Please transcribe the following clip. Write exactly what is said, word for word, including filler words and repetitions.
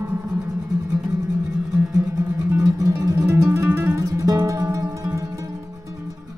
(no speech)